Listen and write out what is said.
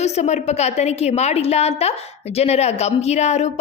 ಸಮರ್ಪಕ ತನಿಖೆ ಮಾಡಿಲ್ಲ ಅಂತ ಜನರ ಗಂಭೀರ ಆರೋಪ.